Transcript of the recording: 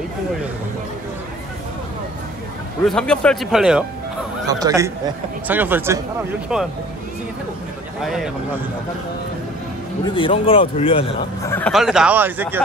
웨이팅 걸려서. 우리 삼겹살집 할래요? 갑자기? 삼겹살집? 사람 이렇게 많은데. 아예 감사합니다. 우리도 이런 거라고 돌려야 되나? 빨리 나와 이 새끼야.